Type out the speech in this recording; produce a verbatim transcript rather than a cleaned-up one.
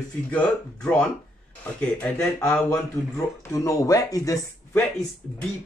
Figure drawn. Okay, and then I want to draw to know where is this, where is B.